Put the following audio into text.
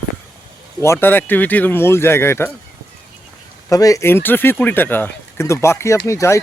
Water অ্যাক্টিভিটির মূল জায়গা এটা। তবে এন্ট্রি ফি 20 টাকা, কিন্তু বাকি আপনি যাই।